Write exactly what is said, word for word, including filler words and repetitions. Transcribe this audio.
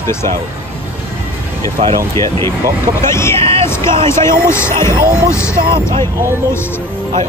This out. If I don't get a come on, yes, guys, I almost, I almost stopped. I almost, I